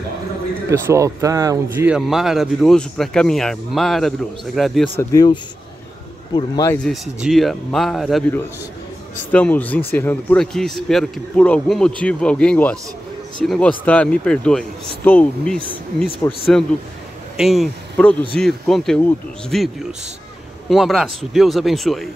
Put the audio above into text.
Pessoal, tá um dia maravilhoso para caminhar, maravilhoso. Agradeço a Deus por mais esse dia maravilhoso. Estamos encerrando por aqui, espero que por algum motivo alguém goste. Se não gostar, me perdoe. Estou me esforçando em produzir conteúdos, vídeos. Um abraço, Deus abençoe.